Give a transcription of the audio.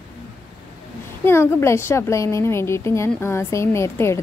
ഇനി നമുക്ക് blush apply ചെയ്യുന്നതിന് വേണ്ടിയിട്ട് ഞാൻ സെയിം നേരത്തെ എടുത്ത